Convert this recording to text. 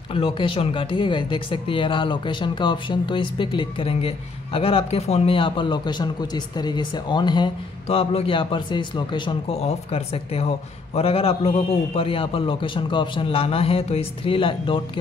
Location का, ठीक है गाइस। देख सकते हैं ये रहा लोकेशन का ऑप्शन, तो इस पर क्लिक करेंगे। अगर आपके फ़ोन में यहाँ पर लोकेशन कुछ इस तरीके से ऑन है तो आप लोग यहाँ पर से इस लोकेशन को ऑफ कर सकते हो। और अगर आप लोगों को ऊपर यहाँ पर लोकेशन का ऑप्शन लाना है तो इस 3 डॉट के